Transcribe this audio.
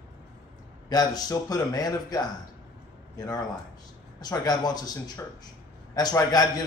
God will still put a man of God in our lives. That's why God wants us in church. That's why God gives